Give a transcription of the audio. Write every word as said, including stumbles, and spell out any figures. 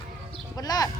บุญรอด